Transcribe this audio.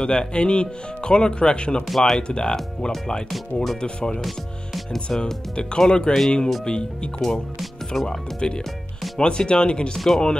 So that any color correction applied to that will apply to all of the photos. And so the color grading will be equal throughout the video. Once you're done, you can just go on.